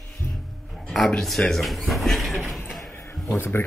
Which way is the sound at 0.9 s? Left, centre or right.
Centre.